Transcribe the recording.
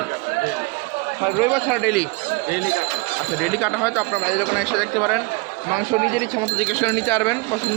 আর রবিবার ছাড়া daily? Daily. আচ্ছা, ডেলি কাটা হয়। তো আপনার ভাইয়ের দোকানে এসে দেখতে পারেন, মাংস নিজের ইচ্ছা মতো দেখে শুনে নিতে পারবেন পছন্দ।